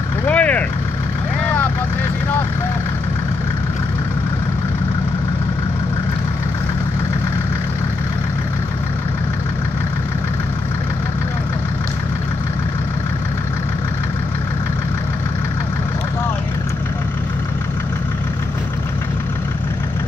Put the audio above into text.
The wire! Yeah, but there's enough left.